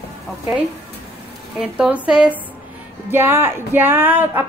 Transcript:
¿Ok? Entonces, ya.